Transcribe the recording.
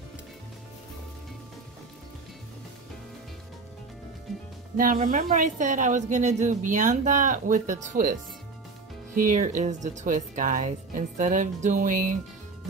Now remember I said I was gonna do Vianda with a twist. Here is the twist, guys. Instead of doing